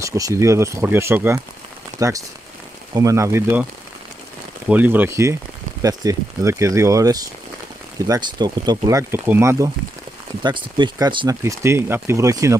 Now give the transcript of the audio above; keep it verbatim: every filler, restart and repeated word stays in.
είκοσι δύο εδώ στο χωριό Σόκα. Κοιτάξτε, ακόμα ένα βίντεο. Πολύ βροχή, πέφτει εδώ και δύο ώρες. Κοιτάξτε το κοτόπουλάκι, το κομάντο. Κοιτάξτε που έχει κάτσει να κρυφτεί από τη βροχή. Να